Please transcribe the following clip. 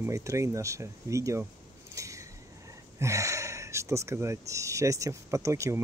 Майтрей, наше видео. Что сказать, счастье в потоке в